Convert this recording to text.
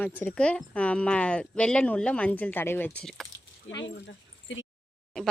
வச்சிருக்கு. வெள்ளை நூலில் மஞ்சள் தடவி வச்சிருக்கு. இப்போ.